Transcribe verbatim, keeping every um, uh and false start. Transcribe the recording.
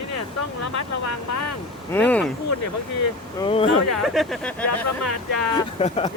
เนี่ยต้องระมัดระวังบ้าง อืม เรื่องคำพูดเนี่ยบางที เออ เราอย่าอย่าประมาทอย่า